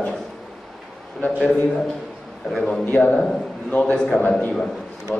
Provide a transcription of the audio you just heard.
Es una pérdida redondeada, no descamativa, no.